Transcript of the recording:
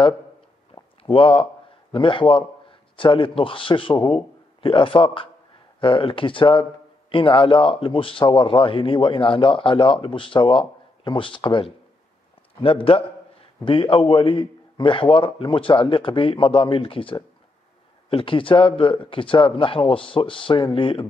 والمحور الثالث نخصصه لآفاق الكتاب إن على المستوى الراهن وإن على المستوى المستقبلي. نبدأ بأول محور المتعلق بمضامين الكتاب. الكتاب كتاب نحن والصين.